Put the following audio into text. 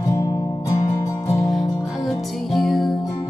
I look to you.